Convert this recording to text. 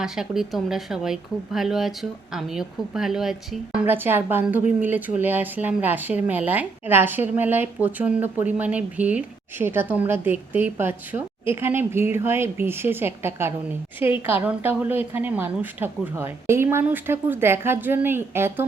আশা করি তোমরা সবাই খুব ভালো আছো, আমিও খুব ভালো আছি। আমরা চার বান্ধবী মিলে চলে আসলাম রাসের মেলায়। রাসের মেলায় প্রচণ্ড পরিমাণে ভিড়, সেটা তোমরা দেখতেই পাচ্ছ। এখানে ভিড় হয় বিশেষ একটা কারণে, সেই কারণটা হলো এখানে মানুষ ঠাকুর হয়। এই মানুষ ঠাকুর দেখার জন্যই এত